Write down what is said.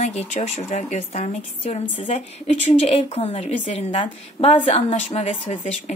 Geçiyor. Şurada göstermek istiyorum size. Üçüncü ev konuları üzerinden bazı anlaşma ve sözleşmeler.